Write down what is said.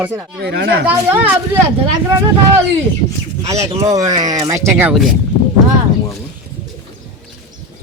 રાણા. ધરાગરા ન થવા જોઈએ. અલે તો મસ્ત કા બોલ્યા. હા.